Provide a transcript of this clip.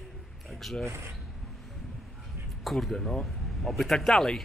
Także kurde no, oby tak dalej.